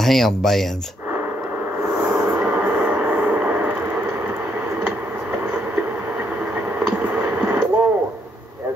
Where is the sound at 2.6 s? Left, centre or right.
Right.